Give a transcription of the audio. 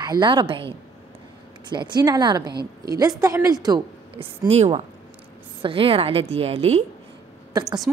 على 40، 30 على 40. الا استعملتو سنيوه صغيرة على ديالي تقسموا.